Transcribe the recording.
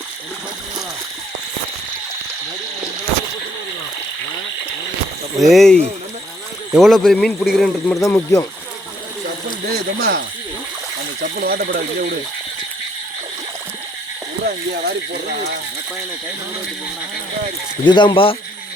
ஏய், எவ்வளோ பெரிய மீன் பிடிக்கிறேன்றது மட்டும் தான் முக்கியம். சப்பல் டேய் தம்மா, அந்த சப்பல் வாட்டப்படாது, இங்கே விடு. விட்றா, இங்கே வாரி போடுறா. இதுதான்பா.